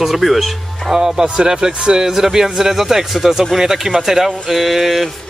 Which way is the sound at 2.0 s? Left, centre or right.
Centre.